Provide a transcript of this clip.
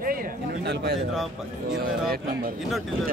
215 రూపాయలు, 20 రూపాయలు, 220.